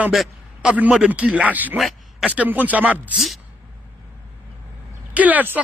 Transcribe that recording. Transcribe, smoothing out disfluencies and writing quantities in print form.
Lanbè. Ap vin mande m ki laj mwen. Èske m konn sa m ap di? Ki laj sa?